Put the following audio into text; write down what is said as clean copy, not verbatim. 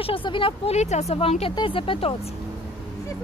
Și o să vină poliția să vă ancheteze pe toți.